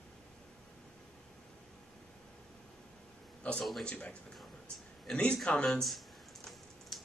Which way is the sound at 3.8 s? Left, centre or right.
Left.